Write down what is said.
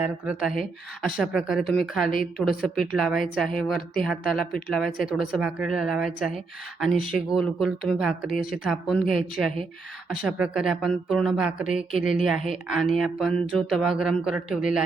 करत आहे. अशा प्रकारे तुम्ही खाली थोडंसं पीठ लावायचं आहे, वरती हाताला पीठ लावायचं आहे, थोडंसं भाकरीला लावायचं आहे आणि अशी गोल गोल तुम्ही भाकरी अशी थापून घ्यायची आहे. अशा प्रकारे आपण पूर्ण भाकरी केलेली आहे आणि आपण जो तवा गरम करत ठेवलेला.